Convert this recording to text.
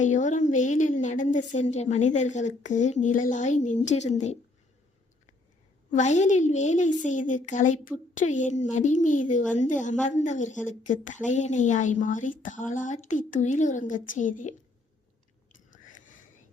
சாலையோரம் வெயிலில் நடந்து சென்ற மனிதர்களுக்கு நிழலாய் நின்றிருந்தேன். வயலில் வேலை செய்து களைப்புற்று என் மடி மீது வந்து அமர்ந்தவர்களுக்கு தலையணையாய் மாறி தாலாட்டி துயிலுறங்கச் செய்தேன்.